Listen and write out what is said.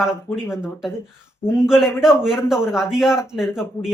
கூடி வந்து விட்டது. உங்களை விட உயர்ந்த ஒரு அதிகாரத்தில் இருக்கக்கூடிய.